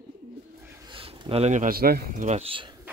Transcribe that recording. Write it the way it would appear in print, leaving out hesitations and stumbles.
No ale nieważne, zobaczcie.